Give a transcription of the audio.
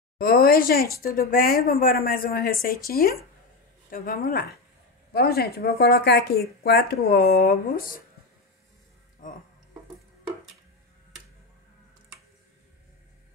Oi, gente, tudo bem? Vamos embora mais uma receitinha? Então, vamos lá. Bom, gente, vou colocar aqui 4 ovos. Ó.